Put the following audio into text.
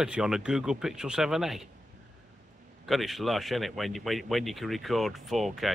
On a Google Pixel 7a. God, it's lush, isn't it, when you can record 4K.